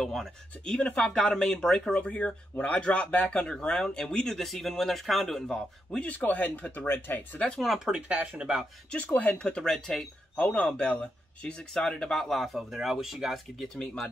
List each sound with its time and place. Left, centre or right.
0.0 s speech: centre
0.7 s a man's voice: centre
5.9 s speech: left
7.5 s a man's voice: centre
7.9 s speech: right
8.9 s speech: left
9.4 s speech: centre
10.3 s speech: left; by 13.7 s centre